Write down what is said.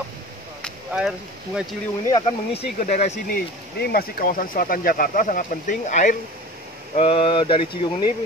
Air Sungai Ciliwung ini akan mengisi ke daerah sini. Ini masih kawasan selatan Jakarta, sangat penting air dari Ciliwung ini.